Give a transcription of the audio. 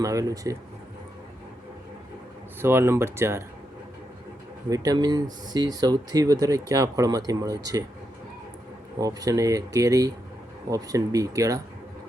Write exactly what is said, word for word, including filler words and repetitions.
આવેલું છે. સવાલ નંબર ચાર, વિટામિન સી સૌથી વધારે કયા ફળમાંથી મળે છે? Option A carry, option B કેળા.